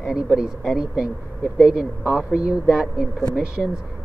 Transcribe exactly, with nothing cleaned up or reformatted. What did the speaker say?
Anybody's anything if they didn't offer you that in permissions.